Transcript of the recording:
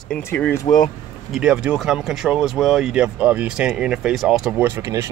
Interior as well. You do have dual climate control as well. You do have your standard interface, also voice recognition.